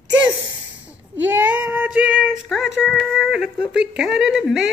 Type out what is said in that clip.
This. Yeah, Jerry Scratcher. Look what we got in the mail.